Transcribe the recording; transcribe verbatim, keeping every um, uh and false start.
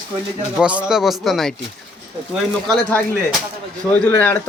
বস্তা বস্তা নাইটি। তুই লোকালে থাকলে শহীদুলের।